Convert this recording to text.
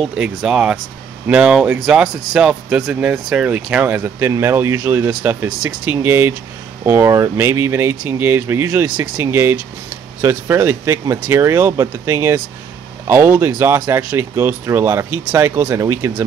Exhaust. Now, exhaust itself doesn't necessarily count as a thin metal. Usually this stuff is 16 gauge or maybe even 18 gauge, but usually 16 gauge. So it's fairly thick material, but the thing is, old exhaust actually goes through a lot of heat cycles and it weakens the